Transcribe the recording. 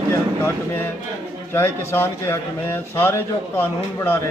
के हक में है, चाहे किसान के हक में है, सारे जो कानून बना रहे।